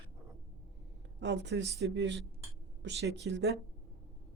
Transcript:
Altı üstü bir bu şekilde.